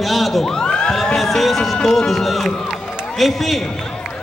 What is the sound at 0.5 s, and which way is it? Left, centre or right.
Crowd, centre.